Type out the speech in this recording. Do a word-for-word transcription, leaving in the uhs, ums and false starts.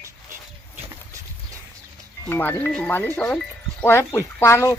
મારી માની સોગન, ઓય પુષ્પાનું.